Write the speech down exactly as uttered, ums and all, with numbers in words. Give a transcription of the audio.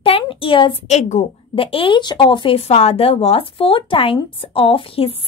Ten years ago, the age of a father was four times of his.